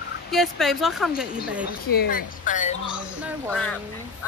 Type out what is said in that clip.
Yes, babes, I'll come get you, babe. Cute. Thanks, babes. No worries.